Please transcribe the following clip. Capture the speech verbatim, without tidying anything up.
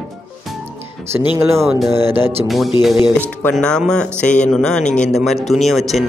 So நீங்களும் இந்த ஏதாச்சும் மூட்டையை வேஸ்ட் பண்ணாமல் செய்யணும்னா நீங்கள் இந்த மாதிரி துணியை வச்சு.